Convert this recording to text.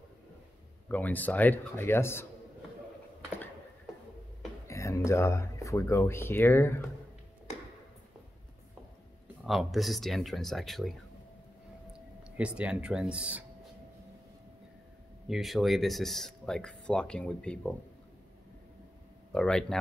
Go inside, I guess. And if we go here, oh, this is the entrance actually. Here's the entrance. Usually this is like flocking with people, but right now